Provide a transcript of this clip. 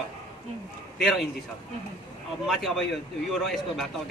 13 इन्ची छ। अब माथि अब यो र यसको भाग त।